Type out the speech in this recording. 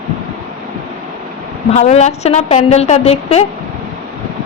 ভালো লাগছে না প্যান্ডেলটা দেখতে?